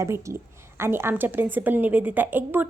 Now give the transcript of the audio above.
भेटली आणि आमच्या प्रिन्सिपल निवेदिता एकबोटे.